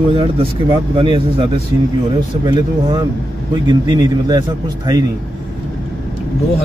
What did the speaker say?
2010 के बाद पता नहीं ऐसे ज़्यादा सीन क्यों हो रहे हैं, उससे पहले तो वहाँ कोई गिनती नहीं थी, मतलब ऐसा कुछ था ही नहीं।